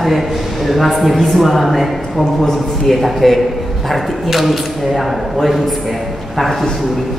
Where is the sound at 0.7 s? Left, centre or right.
Centre.